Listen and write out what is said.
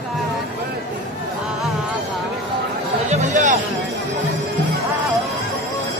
भैया।